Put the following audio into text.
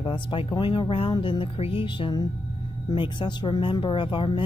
Us by going around in the creation makes us remember of our